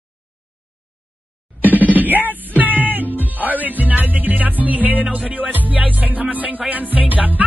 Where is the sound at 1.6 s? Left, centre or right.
Right.